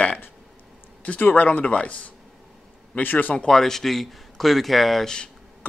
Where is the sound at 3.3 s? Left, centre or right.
Left.